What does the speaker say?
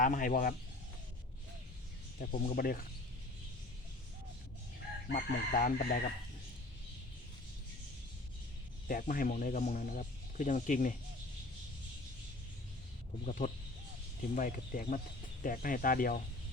มาให้บ่ครับ แต่ผมก็บ่ได้ มัดหมองตาลปานใดครับ แตกมาให้หมองใดกับหมองนั้นนะครับ คือยังกิ่งนี่ ผมก็ทด ถิ่มไว้ก็แตกมาให้ตาเดียว